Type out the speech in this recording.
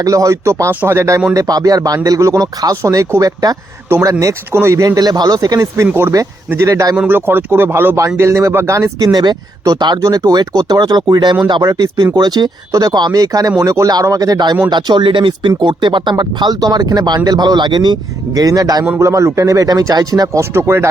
থাকলে হয়তো 500 1000 ডায়মন্ডে পাবে। আর বান্ডেলগুলো কোনো খাসও নেই খুব একটা। তোমরা নেক্সট কোনো ইভেন্ট এলে ভালো সেখানে স্পিন করবে, নিজেদের ডায়মন্ডগুলো খরচ করবে, ভালো বান্ডেল নেবে বা গান স্কিন নেবে। তো তার জন্য একটু ওয়েট করতে পারো। চলো 20 ডায়মন্ড আবার একটু স্পিন করেছি। তো দেখো আমি এখানে মনে করলে আরও আমার কাছে ডায়মন্ড আছে অলরেডি, আমি স্পিন করতে পারতাম, বাট ফালতু আমার এখানে বান্ডেল ভালো লাগেনি। গেরিনা ডায়মন্ডগুলো আমার লুটে নেবে, এটা আমি চাইছি না। কষ্ট করে।